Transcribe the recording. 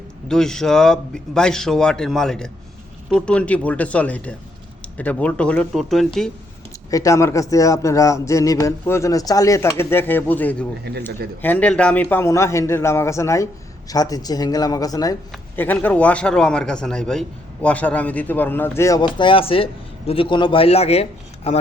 200 2200 ওয়াটের মাল, এটা 220 ভোল্টে চলে। এটা ভোল্ট হলো 220। এটা আমার কাছ থেকে আপনারা যে নেবেন, প্রয়োজনে চালিয়ে তাকে দেখে বুঝিয়ে দিব। হ্যান্ডেলটা দিয়ে দেবো। হ্যান্ডেলটা আমি পাবো না, হ্যান্ডেলটা আমার কাছে নাই, 7 ইঞ্চি হ্যান্ডেল আমার কাছে নাই। এখানকার ওয়াশারও আমার কাছে নাই ভাই, ওয়াশার আমি দিতে পারবো না। যে অবস্থায় আছে, যদি কোনো ভাই লাগে আমার।